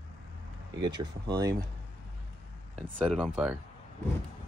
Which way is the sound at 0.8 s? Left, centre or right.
Centre.